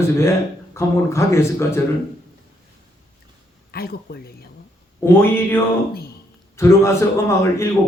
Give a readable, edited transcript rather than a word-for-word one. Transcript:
왜 감옥을 가게 했을까 저를? 알고 꼴리려고. 오히려 네. 들어가서 음악을 일곱.